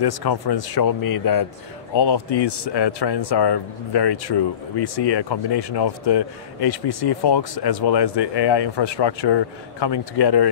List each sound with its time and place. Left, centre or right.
0.0 s speech: left